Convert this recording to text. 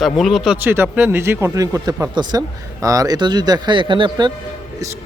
তা মূলত হচ্ছে এটা আপনি নিজেই কন্ট্রোলিং করতে পারতেছেন। আর এটা যদি দেখাই, এখানে আপনার